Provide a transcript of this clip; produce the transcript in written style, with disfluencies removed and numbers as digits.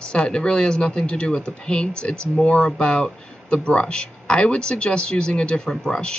Set. It really has nothing to do with the paints. It's more about the brush. I would suggest using a different brush.